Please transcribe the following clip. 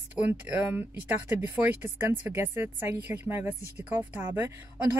Und ich dachte, bevor ich das ganz vergesse, zeige ich euch mal, was ich gekauft habe. Und